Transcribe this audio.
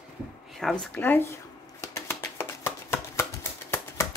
Ich habe es gleich.